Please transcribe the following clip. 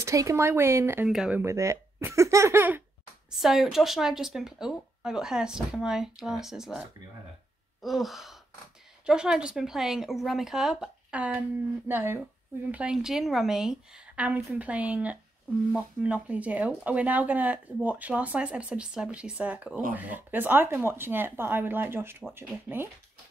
Taking my win and going with it. So Josh and I have just been... Oh, I got hair stuck in my glasses, look. Stuck in your hair. Ugh. Josh and I have just been playing Rummikub, and no, we've been playing Gin Rummy, and we've been playing Monopoly Deal. We're now going to watch last night's episode of Celebrity Circle. I'm not. Because I've been watching it, but I would like Josh to watch it with me.